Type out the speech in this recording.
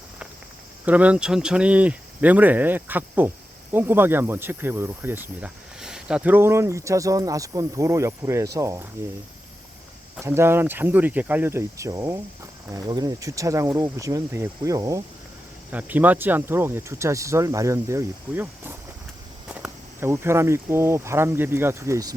그러면 천천히 매물의 각도 꼼꼼하게 한번 체크해 보도록 하겠습니다. 자, 들어오는 2차선 아스콘 도로 옆으로 해서 잔잔한 잔돌이 이렇게 깔려져 있죠. 여기는 주차장으로 보시면 되겠고요. 자, 비 맞지 않도록 주차시설 마련되어 있고요. 자, 우편함이 있고 바람개비가 두 개 있습니다.